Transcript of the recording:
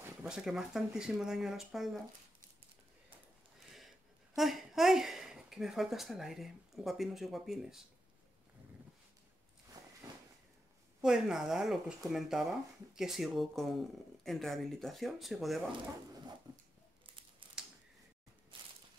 Lo que pasa es que me hace tantísimo daño a la espalda. ¡Ay, ay! Que me falta hasta el aire, guapinos y guapines. Pues nada, lo que os comentaba, que sigo en rehabilitación, sigo de baja.